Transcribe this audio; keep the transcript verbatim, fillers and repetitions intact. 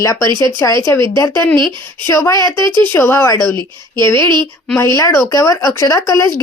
जिल्हा परिषद शाळेच्या विद्यार्थ्यांनी शोभायात्रेची शोभा वाढवली. यावेळी महिला डोक्यावर अक्षदा कलश.